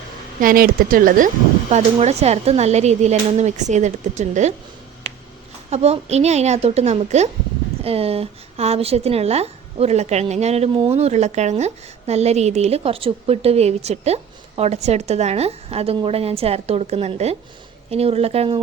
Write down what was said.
ഞാൻ എടുത്തിട്ടുള്ളത്. അപ്പോൾ അതും കൂടെ ചേർത്ത് നല്ല രീതിയിൽ തന്നെ ഒന്ന് മിക്സ് ചെയ്തെടുത്തിട്ടുണ്ട്. അപ്പോൾ ഇനി അതിനകത്തോട്ട് നമുക്ക് ആവശ്യത്തിനുള്ള ഉരുളക്കിഴങ്ങ്, ഞാനൊരു 3 ഉരുളക്കിഴങ്ങ് നല്ല രീതിയിൽ കുറച്ച് ഉപ്പിട്ട് വേവിച്ചിട്ട് ഉടച്ചെടുത്തതാണ്. അതും കൂടെ ഞാൻ ചേർത്ത് കൊടുക്കുന്നുണ്ട്. ഇനി ഉരുളക്കിഴങ്ങും.